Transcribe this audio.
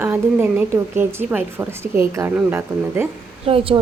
ആദ്യം തന്നെ 2 kg white forest കേക്കാണ് ഉണ്ടാക്കുന്നത്. ഒഴിച്ച്.